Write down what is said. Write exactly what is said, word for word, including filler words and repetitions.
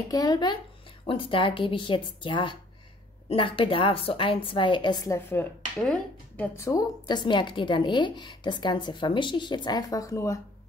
Eigelbe und da gebe ich jetzt, ja, nach Bedarf so ein, zwei Esslöffel Öl dazu. Das merkt ihr dann eh. Das Ganze vermische ich jetzt einfach nur.